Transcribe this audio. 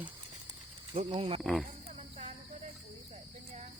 รถน้องนะ ถ้ามันตายมันก็ได้ปุ๋ยใส่เป็นยา